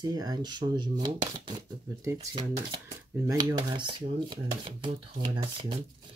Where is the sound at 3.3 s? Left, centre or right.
Centre.